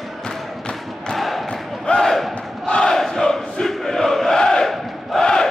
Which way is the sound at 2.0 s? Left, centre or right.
Centre.